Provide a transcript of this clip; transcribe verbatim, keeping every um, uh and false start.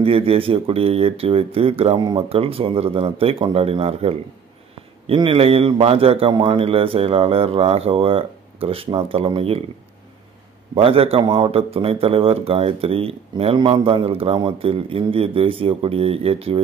இந்திய தேசிய கொடியை ஏற்றி வைத்து கிராம மக்கள் சுதந்திர தினத்தை கொண்டாடினார்கள். இந்நிலையில் பாஜக மாநில செயலாளர் ராகவ கிருஷ்ணா தலைமையில் பாஜக மாவட்ட துணைத் தலைவர் காயத்ரி மேல்மாந்தாங்கல் கிராமத்தில் இந்திய தேசிய கொடியை ஏற்றி.